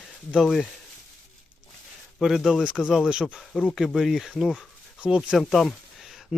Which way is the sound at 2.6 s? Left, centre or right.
Centre.